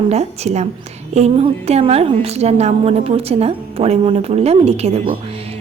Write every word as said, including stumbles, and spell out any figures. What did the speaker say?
আমরা ছিলাম। এই মুহূর্তে আমার হোমস্টেটার নাম মনে পড়ছে না, পরে মনে পড়লে আমি লিখে দেবো।